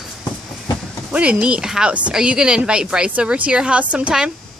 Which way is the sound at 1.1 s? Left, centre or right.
Centre.